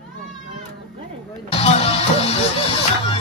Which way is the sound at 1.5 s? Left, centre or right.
Left.